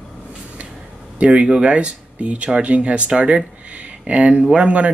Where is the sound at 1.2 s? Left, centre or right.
Right.